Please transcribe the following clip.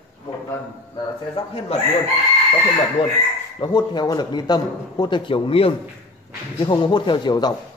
Một lần là sẽ róc hết mật luôn, róc hết mật luôn. Nó hút theo con lực ly tâm, hút theo chiều nghiêng chứ không có hút theo chiều dọc.